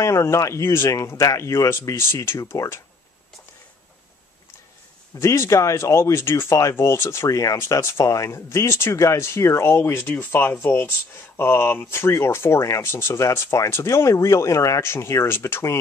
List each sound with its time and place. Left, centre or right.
0.0 s speech: left
5.2 s speech: left